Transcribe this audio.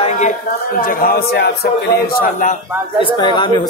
आएंगे उन जगहों से आप सबके लिए इंशाअल्लाह इस पैगाम।